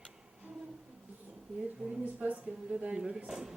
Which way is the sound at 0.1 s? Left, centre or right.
Centre.